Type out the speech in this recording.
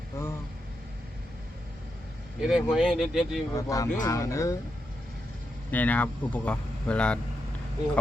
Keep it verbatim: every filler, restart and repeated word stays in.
เออ เดี๋ยวได้หวยเด็ดเด็ดๆบอก ตามหาเด้อ นี่นะครับ อุปกรณ์เวลา